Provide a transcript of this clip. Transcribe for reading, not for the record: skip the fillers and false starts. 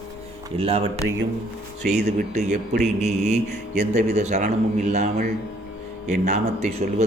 எல்லாவற்றையும் செய்துவிட்டு எப்படி நீ எந்தவித சலனமும் இல்லாமல் என் நாமத்தை சொல்வது?